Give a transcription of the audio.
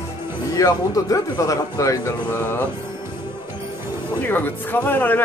いや、ほんとどうやって戦ったらいいんだろうな。とにかく捕まえられない。